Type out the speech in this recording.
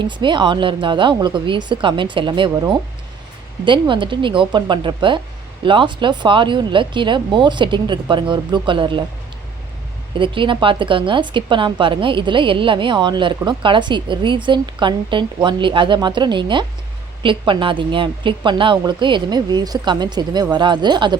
செட்டிங்ஸுமே ஆனில் இருந்தால் தான் உங்களுக்கு வியூஸு, கமெண்ட்ஸ் எல்லாமே வரும். தென் வந்துட்டு நீங்கள் ஓப்பன் பண்ணுறப்ப லாஸ்ட்டில் ஃபார் யூனில் கீழே மோர் செட்டிங் இருக்குது பாருங்கள், ஒரு ப்ளூ கலரில். இதை க்ளீனாக பார்த்துக்கோங்க, ஸ்கிப் பண்ணாமல் பாருங்கள். இதில் எல்லாமே ஆனில் இருக்கணும். கடைசி recent content only, அதை மாத்திரம் நீங்கள் கிளிக் பண்ணாதீங்க. கிளிக் பண்ணால் உங்களுக்கு எதுவுமே வியூஸு, கமெண்ட்ஸ் எதுவுமே வராது. அது.